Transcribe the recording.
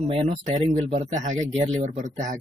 Main steering wheel ಬರುತ್ತೆ, ಹಾಗೆ gear liver ಬರುತ್ತೆ, ಹಾಗೆ.